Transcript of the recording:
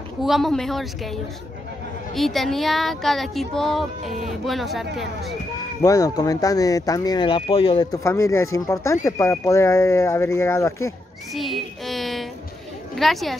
Jugamos mejores que ellos y tenía cada equipo buenos arqueros. Bueno, comentame también el apoyo de tu familia es importante para poder haber llegado aquí. Sí, gracias.